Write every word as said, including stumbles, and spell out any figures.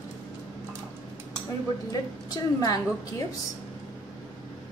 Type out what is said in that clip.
We put little mango cubes.